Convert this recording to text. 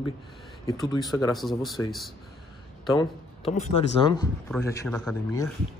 E tudo isso é graças a vocês. Então, estamos finalizando o projetinho da academia.